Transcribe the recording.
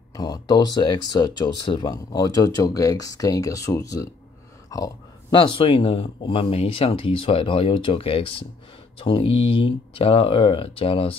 哦，都是 x 的9次方哦，就9个 x 跟一个数字。好，那所以呢，我们每一项提出来的话，有9个 x，从1加到2加到